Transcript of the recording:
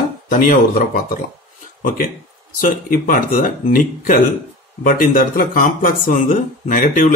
தனியாக ஒரு தடவை பார்த்துடலாம். ஓகே, ஸோ இப்போ அடுத்தது நிக்கல். பட் இந்த இடத்துல காம்ப்ளெக்ஸ் வந்து நெகட்டிவ்ல.